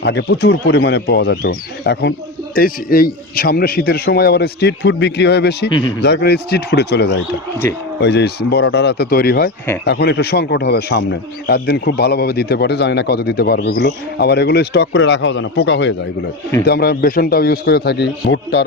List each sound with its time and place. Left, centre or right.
0.0 s a man's voice: left